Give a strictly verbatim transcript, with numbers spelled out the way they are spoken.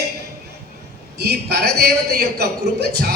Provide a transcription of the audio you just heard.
ఈ పరదేవత యొక్క కృప చాలా.